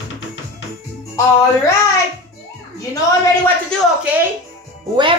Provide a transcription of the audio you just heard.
All right. You know already what to do, okay? Whoever